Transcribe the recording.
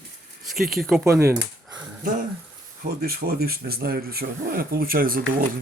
Скільки копанини. Да, ходиш, ходиш, не знаю для чого. Ну, я получаю задоволення.